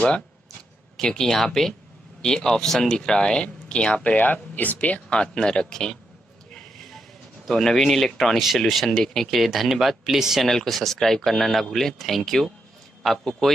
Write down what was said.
होगा, क्योंकि यहाँ पे ये ऑप्शन दिख रहा है कि यहाँ पर आप इस पे हाथ न रखें। तो नवीन इलेक्ट्रॉनिक सोल्यूशन देखने के लिए धन्यवाद। प्लीज़ चैनल को सब्सक्राइब करना ना भूलें। Thank you. आपको कोई